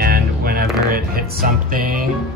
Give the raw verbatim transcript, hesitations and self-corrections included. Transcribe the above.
And whenever it hits something,